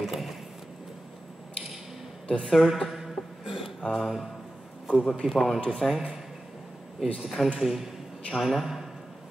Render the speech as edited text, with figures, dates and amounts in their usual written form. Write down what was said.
Day. The third group of people I want to thank is the country China.